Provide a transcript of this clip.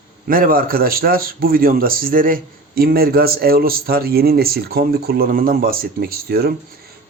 Merhaba arkadaşlar, bu videomda sizlere Immergas Eolostar yeni nesil kombi kullanımından bahsetmek istiyorum.